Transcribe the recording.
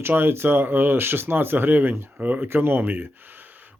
16 гривень економії.